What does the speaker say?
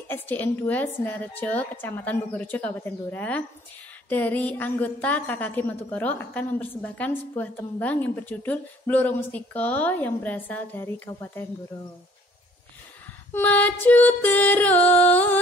SDN 2 Sendangrejo, Kecamatan Bogorejo, Kabupaten Blora. Dari anggota KKG Madukoro akan mempersembahkan sebuah tembang yang berjudul Blora Mustiko yang berasal dari Kabupaten Blora. Maju terus.